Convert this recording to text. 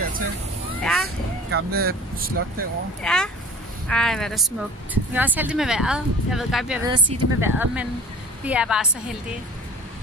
Hertil. Ja. Gamle slot derovre. Ja. Ej, hvor er det smukt. Vi er også heldige med vejret. Jeg ved godt, vi er ved at sige det med vejret, men vi er bare så heldige.